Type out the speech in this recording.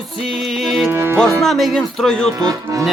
Усі, бо ж з нами він в строю тут не.